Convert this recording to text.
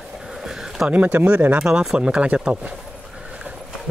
ตอนนี้มันจะมืดเลยนะเพราะว่าฝนมันกำลังจะตก